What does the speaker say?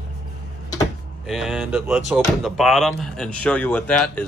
And let's open the bottom and show you what that is.